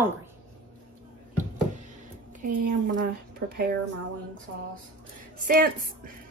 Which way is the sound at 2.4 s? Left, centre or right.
Right.